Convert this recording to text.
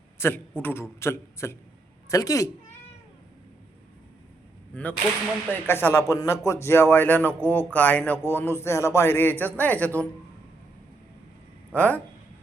चल, उठ उठ उठ, चल चल चल की. नकोच म्हणताय कशाला पण, नकोच जेवायला नको, काय नको, नुसतं ह्याला बाहेर यायचंच नाही ह्याच्यातून. हा.